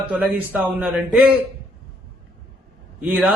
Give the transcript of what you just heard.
తొలగిస్తా ఉన్నారంటే ఈ